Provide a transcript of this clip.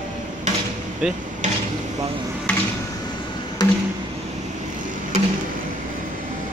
诶，这是。